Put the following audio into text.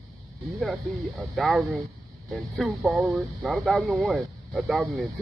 Do you not see 1,002 followers? Not 1,001, 1,002.